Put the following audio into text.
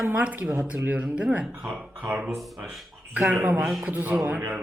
Mart gibi hatırlıyorum, değil mi? Karma, kutusu gelmiş, Karma var, kutusu var.